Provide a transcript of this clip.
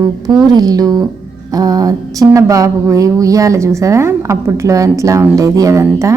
పూరిల్లు, చిన్న బాబు ఉయ్యాల చూసారా అప్పట్లో ఎట్లా ఉండేది అదంతా.